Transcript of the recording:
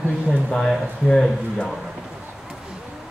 Kushin by Akira Yuyama.